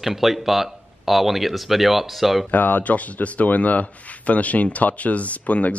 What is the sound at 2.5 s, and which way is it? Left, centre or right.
Speech, left.